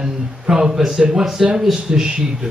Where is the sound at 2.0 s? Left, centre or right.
Centre.